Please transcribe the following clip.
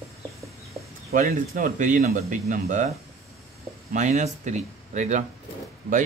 12 into 6னா ஒரு பெரிய number, big number, minus 3, ரைட்டா? பை.